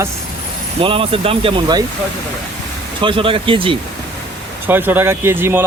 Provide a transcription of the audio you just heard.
মলা মাছের দাম কেমন ভাই? 600 টাকা কেজি। 600 টাকা কেজি মলা।